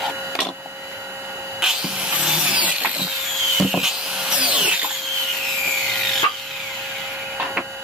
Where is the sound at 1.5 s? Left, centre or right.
Centre.